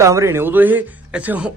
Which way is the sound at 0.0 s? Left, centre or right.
Centre.